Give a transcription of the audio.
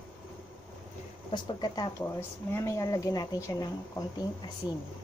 Tapos pagkatapos, maya-maya lagyan natin siya ng konting asin.